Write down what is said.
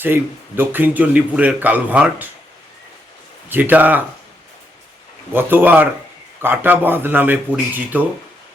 সেই দক্ষিণ চণ্ডীপুরের কালভার্ট, যেটা গতবার কাটা বাঁধ নামে পরিচিত,